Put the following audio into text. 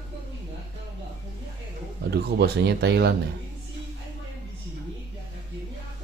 Aduh, kok bahasanya Thailand ya?